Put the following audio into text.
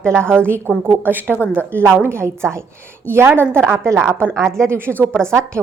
आपल्याला हळदी कुंकू अष्टगंध लावून घ्यायचा आहे. यानंतर आपल्याला आपण आदल्या दिवशी जो प्रसाद ठेवला.